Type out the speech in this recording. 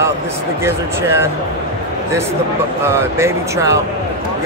This is the gizzard shad. This is the baby trout.